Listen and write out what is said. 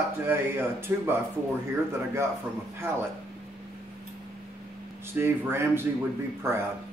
A 2x4 here that I got from a pallet. Steve Ramsey would be proud.